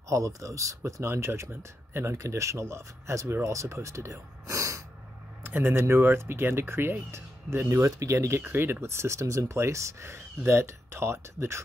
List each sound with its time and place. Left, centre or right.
0.1 s speech: right
5.4 s speech: right
7.5 s speech: right